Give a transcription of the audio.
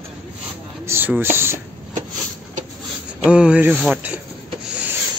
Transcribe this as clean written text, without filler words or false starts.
Shoes. Oh, very hot.